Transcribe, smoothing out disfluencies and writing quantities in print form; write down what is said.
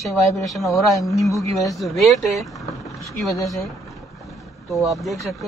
Vibration हो रहा है नींबू की वजह से, वेट है उसकी वजह से। तो आप देख सकते।